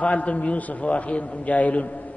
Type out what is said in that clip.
فعلتم بيوسف واخيه انتم جاهلون.